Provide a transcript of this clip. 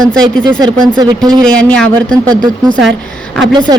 पंचायतीचे सरपंच विठ्ठल हिरे यांनी आवर्तन पद्धतीनुसार आपल्या.